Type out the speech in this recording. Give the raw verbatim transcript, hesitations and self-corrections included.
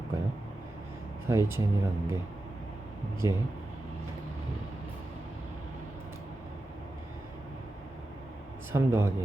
볼까요? 사 에이치엔이라는 게 이게 삼 더하기.